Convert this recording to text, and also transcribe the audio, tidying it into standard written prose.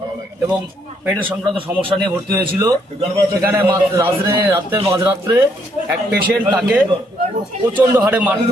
এবং পেটের সংক্রান্ত সমস্যা নিয়ে ভর্তি হয়েছিল। সেখানে মাঝরাত্রে এক পেশেন্ট তাকে প্রচণ্ড হারে।